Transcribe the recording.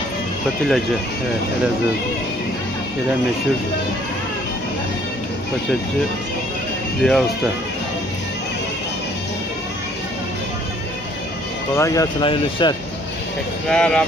Patilacı, evet, Elazığ. Gelen meşhur paçacı Ziya Usta. Kolay gelsin, hayırlı işler. Teşekkürler.